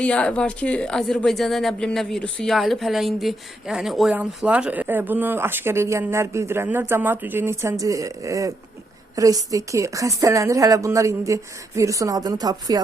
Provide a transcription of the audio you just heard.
Ya var ki, Azərbaycanda nə bilim nə virusu yayılıb, hələ indi yəni oyanıblar. Bunu aşkar eləyənlər, bildirənlər cəmaət ucu neçənci reysdir ki, xəstələnir. Hələ bunlar indi virusun adını tapıb.